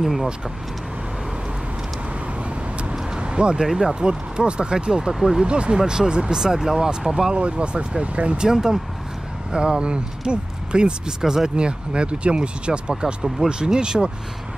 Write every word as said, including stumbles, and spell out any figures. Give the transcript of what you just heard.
Немножко. Ладно, ребят, вот просто хотел такой видос небольшой записать для вас, побаловать вас, так сказать, контентом. Эм, ну, в принципе, сказать мне на эту тему сейчас пока что больше нечего.